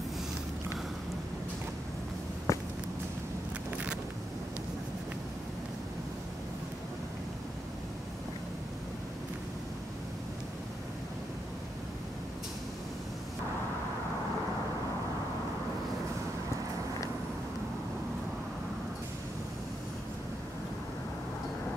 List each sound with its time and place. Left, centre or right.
2.5 s walk: left
3.7 s vehicle: centre